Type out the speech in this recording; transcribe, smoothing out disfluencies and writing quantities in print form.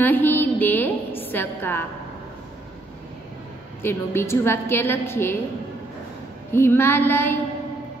નહીં દે સકા. તેનું બીજું વાક્ય લખીએ, હિમાલય.